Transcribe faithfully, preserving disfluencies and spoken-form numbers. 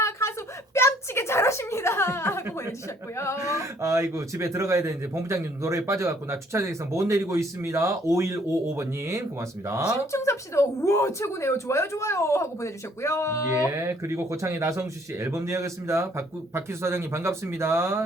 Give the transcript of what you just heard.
가수 뺨치게 잘하십니다 하고 보내주셨고요. 아이고, 집에 들어가야 되는데 본부장님 노래에 빠져갖고 나 주차장에서 못 내리고 있습니다. 오일오오 번님 고맙습니다. 심충섭 씨도 우와, 최고네요. 좋아요 좋아요 하고 보내주셨고요. 예, 그리고 고창의 나성수 씨 앨범 내야겠습니다. 박구, 박희수 사장님 반갑습니다.